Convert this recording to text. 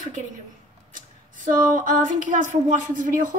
For getting him. So, thank you guys for watching this video.